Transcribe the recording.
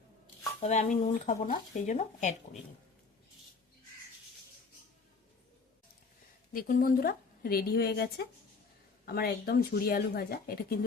তবে আমি নুন খাবো না, সেই জন্য অ্যাড করিনি। দেখুন বন্ধুরা, রেডি হয়ে গেছে আমার একদম ঝুরি আলু ভাজা। এটা কিন্তু